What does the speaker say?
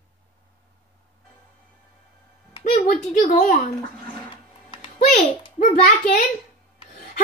Wait, what did you go on? Wait, we're back in?